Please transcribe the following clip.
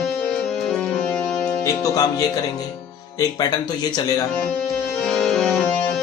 एक तो काम ये करेंगे, एक पैटर्न तो ये चलेगा।